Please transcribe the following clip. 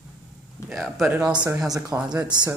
Yeah, but it also has a closet, so